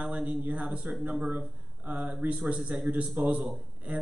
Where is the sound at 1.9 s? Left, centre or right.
Right.